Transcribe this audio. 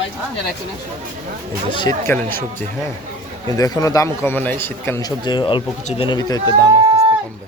এই যে শীতকালীন সবজি, হ্যাঁ, কিন্তু এখনো দাম কমে নাই। শীতকালীন সবজি অল্প কিছুদিনের ভিতরে তো দাম আস্তে আস্তে কমবে।